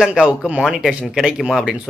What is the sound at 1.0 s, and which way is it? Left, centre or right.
Speech, centre.